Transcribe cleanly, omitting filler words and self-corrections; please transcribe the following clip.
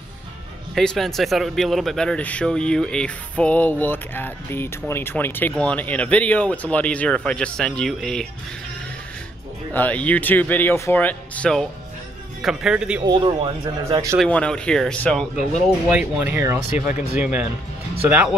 Hey Spence, I thought it would be a little bit better to show you a full look at the 2020 Tiguan in a video. It's a lot easier if I just send you a YouTube video for it. So compared to the older ones, and there's actually one out here. So the little white one here, I'll see if I can zoom in. So that